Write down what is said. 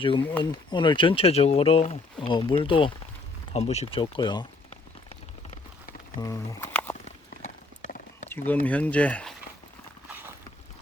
지금 오늘 전체적으로 물도 한 번씩 줬고요. 지금 현재.